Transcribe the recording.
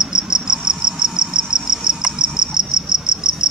(no speech)